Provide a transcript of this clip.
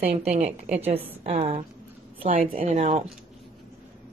Same thing, it just slides in and out.